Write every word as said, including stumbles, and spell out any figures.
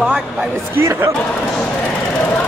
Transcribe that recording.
Blocked by mosquitoes.